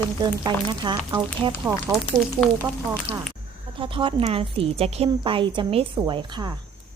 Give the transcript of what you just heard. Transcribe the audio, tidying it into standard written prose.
จนเกินไปนะคะ เอาแค่พอเขาฟูๆก็พอค่ะ ถ้าทอดนานสีจะเข้มไปจะไม่สวยค่ะ